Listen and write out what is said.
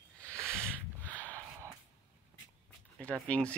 ଏଟା ପିଙ୍କସି।